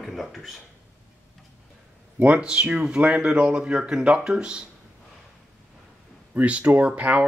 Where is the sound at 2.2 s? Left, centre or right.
Centre.